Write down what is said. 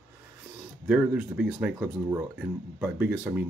There's the biggest nightclubs in the world, and by biggest I mean